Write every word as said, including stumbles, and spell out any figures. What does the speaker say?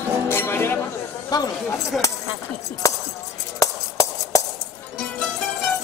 Vámonos.